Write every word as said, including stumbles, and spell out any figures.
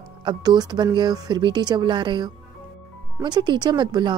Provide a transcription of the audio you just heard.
अब दोस्त बन गए हो फिर भी टीचर बुला रहे हो। मुझे टीचर मत बुलाओ।